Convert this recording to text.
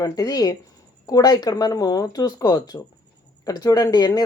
కూడా ఇక్కడ మనము చూసుకోవచ్చు. ఇక్కడ చూడండి ఎన్ని.